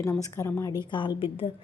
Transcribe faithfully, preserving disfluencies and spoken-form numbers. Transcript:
ನಮಸ್ಕಾರ ಮಾಡಿ ಕಾಲು ಬಿದ್ದು.